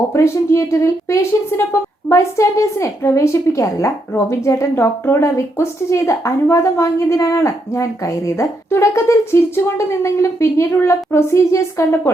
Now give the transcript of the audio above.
Operation തിയേറ്ററിൽ പേഷ്യൻസിനൊപ്പം ബൈസ്റ്റാൻഡേഴ്സിനെ പ്രവേശിപ്പിക്കാറില്ല. Robin ചേട്ടൻ ഡോക്ടറോട് റിക്വസ്റ്റ് ചെയ്ത് അനുവാദം വാങ്ങിയതിനാലാണ് ഞാൻ കയറിയത്. തുടക്കത്തിൽ ചിരിച്ചുകൊണ്ട് നിന്നെങ്കിലും പിന്നീടുള്ള പ്രൊസീജിയേഴ്സ് കണ്ടപ്പോൾ